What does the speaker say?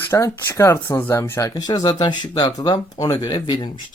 Çıkartınız denmiş arkadaşlar. Zaten şıklarda da ona göre verilmiştir.